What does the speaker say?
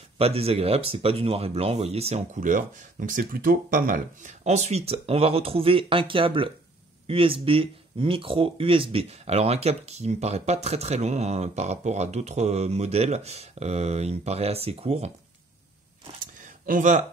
Pas désagréable, c'est pas du noir et blanc, vous voyez, c'est en couleur, donc c'est plutôt pas mal. Ensuite, on va retrouver un câble USB micro USB. Alors un câble qui me paraît pas très très long, hein, par rapport à d'autres modèles, il me paraît assez court. On va